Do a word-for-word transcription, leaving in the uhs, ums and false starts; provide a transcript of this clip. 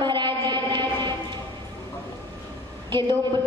महाराज के दो।